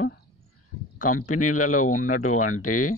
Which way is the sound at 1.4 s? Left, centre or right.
Left.